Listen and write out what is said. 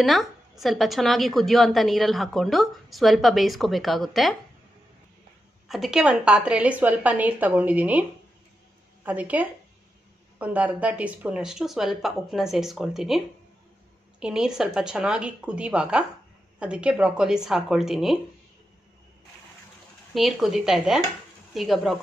ಇದನ್ನು ಸ್ವಲ್ಪ ಚೆನ್ನಾಗಿ ಕುದಿಯೋ ಅಂಥ ನೀರಲ್ಲಿ ಹಾಕ್ಕೊಂಡು ಸ್ವಲ್ಪ ಬೇಯಿಸ್ಕೋಬೇಕಾಗುತ್ತೆ. ಅದಕ್ಕೆ ಒಂದು ಪಾತ್ರೆಯಲ್ಲಿ ಸ್ವಲ್ಪ ನೀರು ತಗೊಂಡಿದ್ದೀನಿ. ಅದಕ್ಕೆ ಒಂದು ಅರ್ಧ ಟೀ ಸ್ಪೂನಷ್ಟು ಸ್ವಲ್ಪ ಉಪ್ಪನ್ನ ಸೇರಿಸ್ಕೊಳ್ತೀನಿ. ಈ ನೀರು ಸ್ವಲ್ಪ ಚೆನ್ನಾಗಿ ಕುದಿಯುವಾಗ ಅದಕ್ಕೆ ಬ್ರಾಕೊಲೀಸ್ ಹಾಕ್ಕೊಳ್ತೀನಿ. ನೀರು ಕುದೀತಾ ಇದೆ. ಈಗ.